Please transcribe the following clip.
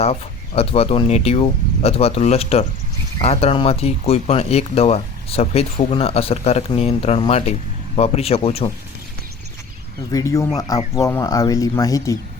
સાફ અથવા તો નેટિવો અથવા તો લસ્ટર, આ ત્રણમાંથી કોઈપણ એક દવા સફેદ ફૂગના અસરકારક નિયંત્રણ માટે વાપરી શકો છો. વિડીયોમાં આપવામાં આવેલી માહિતી.